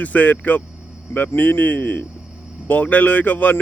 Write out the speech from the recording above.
พิเศษครับ แบบนี้นี่ บอกได้เลยครับว่า